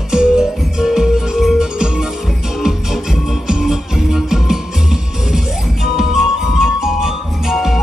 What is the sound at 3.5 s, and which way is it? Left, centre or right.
Music, centre.